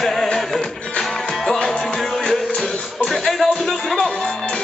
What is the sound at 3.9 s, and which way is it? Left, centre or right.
Music, left.